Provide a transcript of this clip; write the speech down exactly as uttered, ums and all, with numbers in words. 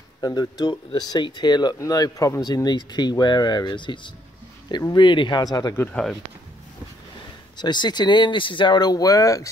And the, the seat here, look, no problems in these key wear areas. It's, it really has had a good home. So sitting in, this is how it all works.